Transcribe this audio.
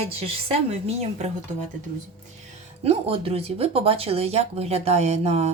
Адже ж все ми вміємо приготувати, друзі. Ну от, друзі, ви побачили, як виглядає на